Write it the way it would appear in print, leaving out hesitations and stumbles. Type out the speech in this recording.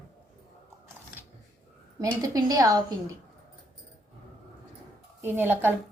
మెంతిపిండి, ఆవపిండి దీన్ని ఇలా.